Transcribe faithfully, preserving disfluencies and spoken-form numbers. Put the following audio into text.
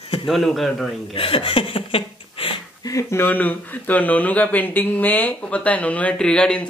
नोनू का ड्राइंग किया था। नोनू, तो नोनू का पेंटिंग में को पता है नोनू है ट्रिगर्ड।